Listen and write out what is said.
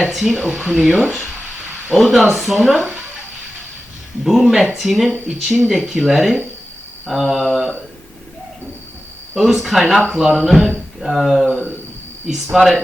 Metin okunuyor. Ondan sonra bu metinin içindekileri öz kaynaklarını ispat.